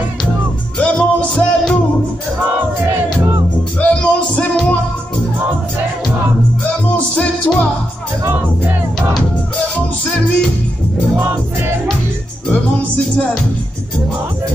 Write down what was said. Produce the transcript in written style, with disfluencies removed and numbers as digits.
Le monde c'est nous. Le monde c'est moi. Le monde c'est toi. Le monde c'est lui. Le monde c'est elle.